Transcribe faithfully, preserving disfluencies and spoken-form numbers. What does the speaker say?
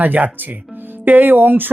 যাচ্ছে। এই অংশ।